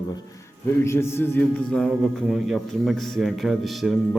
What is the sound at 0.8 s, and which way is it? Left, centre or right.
A man's voice, centre.